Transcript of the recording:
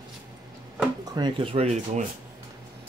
The crank is ready to go in.